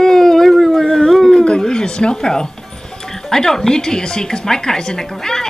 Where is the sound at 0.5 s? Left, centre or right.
Centre.